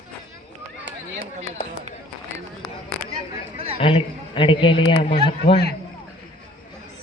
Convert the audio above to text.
ಅಡಿಗೆಲೆಯ ಮಹತ್ವ.